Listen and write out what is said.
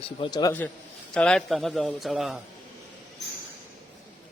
શ્રીફળ ચડાવશે, ચડાય તને ચડાવ.